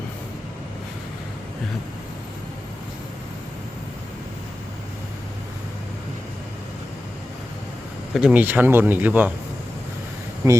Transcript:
นะครับ ก็จะมีชั้นบนอีกหรือเปล่า มี